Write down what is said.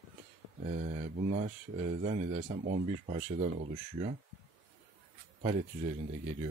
Bunlar zannedersem 11 parçadan oluşuyor. Palet üzerinde geliyor.